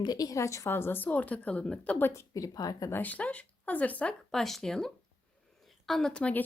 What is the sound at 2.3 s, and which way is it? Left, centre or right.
Speech, left.